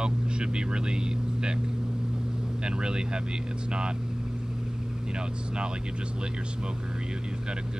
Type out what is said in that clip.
Should be really thick and really heavy. It's not, you know, it's not like you just lit your smoker. You've got a good